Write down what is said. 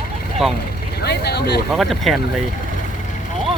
กล้อง ดูเขาก็จะแพนไป